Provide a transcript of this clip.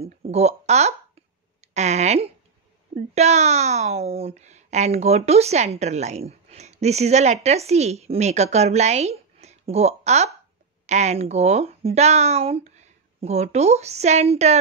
Go up and down and go to center line. This is a letter C. Make a curved line. Go up and go down. Go to center.